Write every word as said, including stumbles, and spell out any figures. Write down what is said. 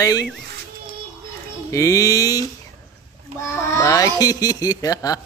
ពីរ បី។